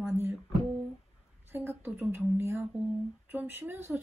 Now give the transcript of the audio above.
많이 읽고 생각도 좀 정리하고 좀 쉬면서.